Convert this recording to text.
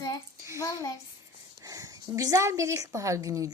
Güzel bir ilkbahar günüydü.